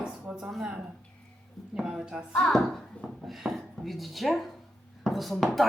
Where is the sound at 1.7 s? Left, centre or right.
Centre.